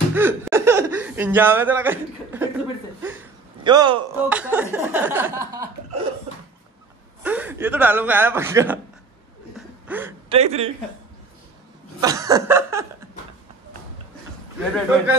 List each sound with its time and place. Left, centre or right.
0.1 s chuckle: centre
4.3 s speech: centre
7.2 s speech: centre
9.8 s speech: centre
10.3 s speech: centre
12.0 s chuckle: centre